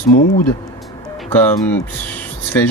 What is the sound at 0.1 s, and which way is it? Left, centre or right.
Speech, left.